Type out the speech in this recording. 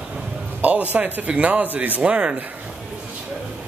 All the scientific knowledge that he's learned.